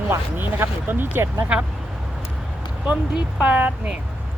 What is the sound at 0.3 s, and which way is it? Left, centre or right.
Speech, right.